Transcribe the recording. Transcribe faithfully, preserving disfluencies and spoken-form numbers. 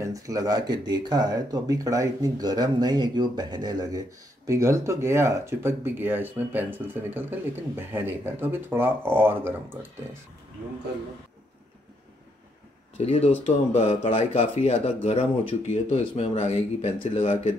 Pencil लगा के देखा है तो अभी कढ़ाई इतनी गर्म नहीं है कि वो बहने लगे। पिघल तो गया, चिपक भी गया इसमें पेंसिल से निकल कर, लेकिन बह नहीं रहा। तो अभी थोड़ा और गर्म करते हैं, जूम कर लो। चलिए दोस्तों, अब कढ़ाई काफ़ी ज़्यादा गर्म हो चुकी है, तो इसमें हम रंगे की पेंसिल लगा के।